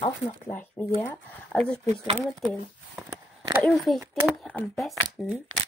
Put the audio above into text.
Auch noch gleich wie der. Also spiele ich lange mit dem. Aber irgendwie finde ich den hier am besten.